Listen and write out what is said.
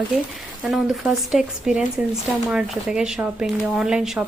ಹಾಗೆ ನನ್ನ ಒಂದು ಫಸ್ಟ್ ಎಕ್ಸ್ಪೀರಿಯನ್ಸ್ ಇನ್ಸ್ಟಾಮಾರ್ಟ್ ಜೊತೆಗೆ shopping, online shopping.